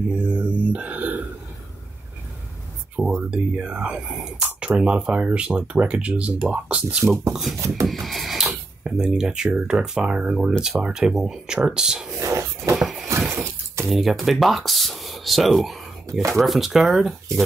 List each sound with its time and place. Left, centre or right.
0.1 s mantra: centre
3.3 s speech: centre
7.8 s speech: centre
8.5 s speech: centre
12.2 s a sound: right
12.7 s a sound: centre
13.3 s a sound: right
13.8 s speech: centre
16.1 s speech: right
16.3 s speech: centre